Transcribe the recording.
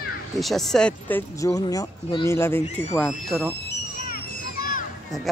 17 giugno 2024. La